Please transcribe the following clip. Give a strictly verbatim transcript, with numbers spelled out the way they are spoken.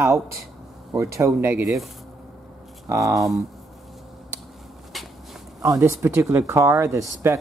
Out or toe negative. Um, on this particular car, the spec